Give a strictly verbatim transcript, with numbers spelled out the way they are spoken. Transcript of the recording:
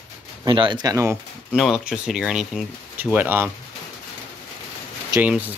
And uh, it's got no, no electricity or anything to it. Um, James is